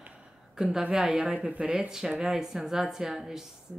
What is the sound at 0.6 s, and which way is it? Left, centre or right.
A man's voice, centre.